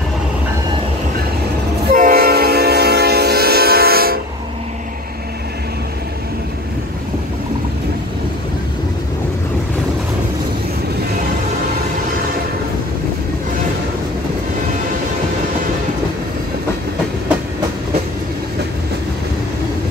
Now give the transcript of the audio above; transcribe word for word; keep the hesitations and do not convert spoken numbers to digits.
(no speech)